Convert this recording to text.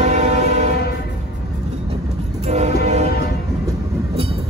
(no speech)